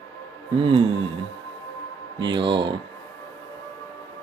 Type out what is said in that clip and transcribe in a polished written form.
Joo.